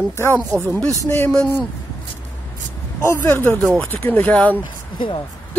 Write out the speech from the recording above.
Een tram of een bus nemen om verder door te kunnen gaan. Ja.